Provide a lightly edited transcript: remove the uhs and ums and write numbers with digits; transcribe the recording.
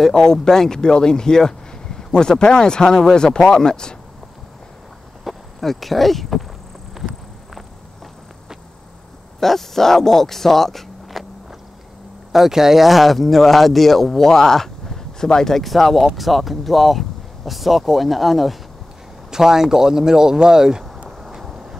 The old bank building here was apparently it's Hunter Ridge Apartments. Okay. That's sidewalk sock. Okay, I have no idea why somebody takes sidewalk sock and draw a circle in the inner triangle in the middle of the road.